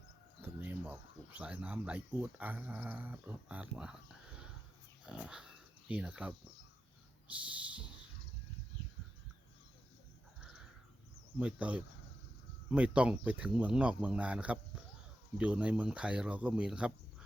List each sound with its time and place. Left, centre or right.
0.4 s speech: centre
5.0 s speech: centre
11.3 s speech: centre